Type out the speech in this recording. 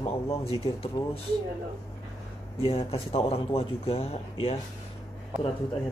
Allah, zikir terus. Ya, kasih tahu orang tua juga ya. Surat Hud ayat.